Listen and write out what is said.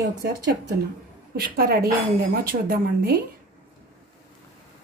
ఒకసారి చెప్తున్నా. కుష్కా రెడీ అయిందేమో చూద్దామండి.